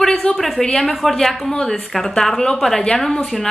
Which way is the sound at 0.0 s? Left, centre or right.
Left.